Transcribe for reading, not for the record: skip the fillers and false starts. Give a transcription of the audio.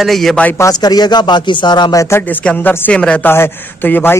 पहले ये बाईपास करिएगा, बाकी सारा मेथड इसके अंदर सेम रहता है। तो ये भाई।